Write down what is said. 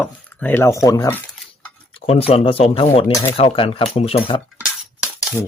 ให้เราคนครับ คนส่วนผสมทั้งหมดเนี่ยให้เข้ากันครับคุณผู้ชมครับ